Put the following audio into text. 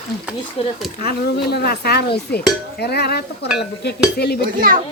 Miss করেছে। আর রুবেলের আশা রয়েছে, এরা আর এত করা লাগবে, কে কি সেলিব্রিটি।